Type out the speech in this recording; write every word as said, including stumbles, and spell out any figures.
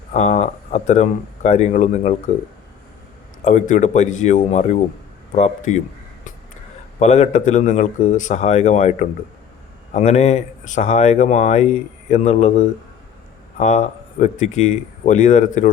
ആ അത്തരം കാര്യങ്ങളും നിങ്ങൾക്ക് ആ വ്യക്തിയുടെ പരിചയവും അറിവും പ്രാപ്തിയും പല ഘട്ടത്തിലും നിങ്ങൾക്ക് സഹായകമായിട്ടുണ്ട്. അങ്ങനെ സഹായകമായി എന്നുള്ളത് ആ വ്യക്തിക്ക് വലിയ തരത്തിലുള്ള.